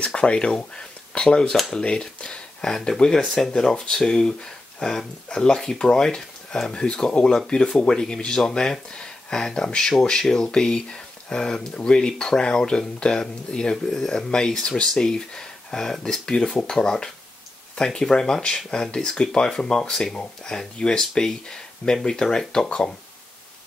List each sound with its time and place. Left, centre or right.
0.0 s speech: left